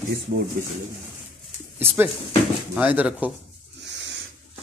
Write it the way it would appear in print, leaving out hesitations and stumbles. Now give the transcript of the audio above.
इस बोर्ड पे चलेगा। इस पे? हाँ, इधर रखो।